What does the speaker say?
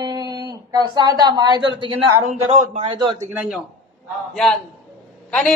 Kalsada, mga idol, tingnan na, along the road, mga idol, tingnan nyo. Yan. Kanina.